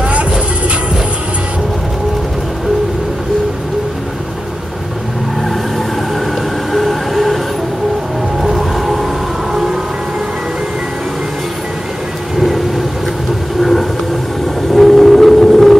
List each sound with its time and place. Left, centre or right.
0.0 s music: right
6.7 s train: centre
8.4 s train: centre
9.5 s siren: centre
12.4 s thunder: centre
13.6 s train: centre
14.7 s vehicle: centre